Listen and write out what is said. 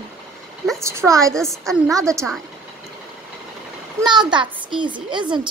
Let's try this another time. Now that's easy, isn't